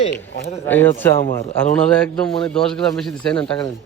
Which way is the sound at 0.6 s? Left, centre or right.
Centre.